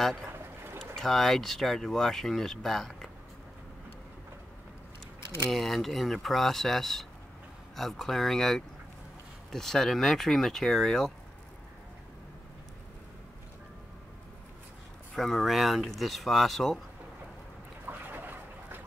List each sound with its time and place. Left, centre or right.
0.7 s speech: centre
5.5 s speech: centre
15.1 s speech: centre
17.8 s a sound: right